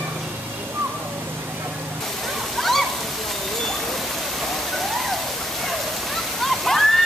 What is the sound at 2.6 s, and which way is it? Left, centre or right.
Waterfall, centre.